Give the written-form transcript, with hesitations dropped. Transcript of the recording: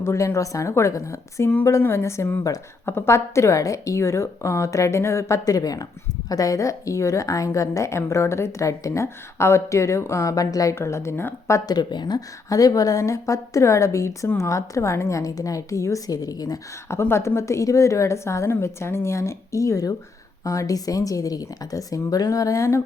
Bullion റോസാണ് കൊടുക്കുന്നത്. Simple എന്ന് പറഞ്ഞാൽ സിമ്പിൾ. അപ്പോൾ 10 രൂപയുടെ ഈ ഒരു ത്രെഡിന് 10 രൂപയാണ്. അതായത് ഈ ഒരു ആങ്കറിന്റെ എംബ്രോയ്ഡറി ത്രെഡിന് ആ ഒറ്റയൊരു ബണ്ടിലായിട്ടുള്ളതിന് 10 രൂപയാണ്. അതേപോലെ തന്നെ 10 രൂപയുടെ ബീഡ്സ് മാത്രമാണ് ഞാൻ ഇതിനായിട്ട് യൂസ് ചെയ്തിരിക്കുന്നത്. അപ്പം 10 10 20 രൂപയുടെ സാധനം വെച്ചാണ് ഞാൻ ഈ ഒരു ഡിസൈൻ ചെയ്തിരിക്കുന്നത്. അത് സിമ്പിൾ എന്ന് പറഞ്ഞാൽ.